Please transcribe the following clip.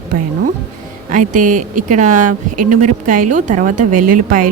పోయాను. అయితే ఇక్కడ ఎండుమిరపకాయలు, తర్వాత వెల్లుల్లిపాయలు.